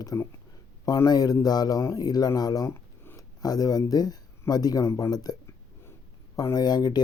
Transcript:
பணம் இருந்தாலும் இல்லைனாலும் அது வந்து மதிக்கணும் பணத்தை. பணம் என்கிட்ட.